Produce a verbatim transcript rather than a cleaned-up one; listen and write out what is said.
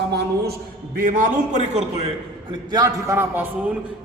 माणूस बेमालूमपणे करतोय आणि त्या ठिकाणापासून.